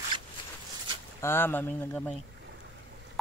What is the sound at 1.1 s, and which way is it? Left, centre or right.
Speech, centre.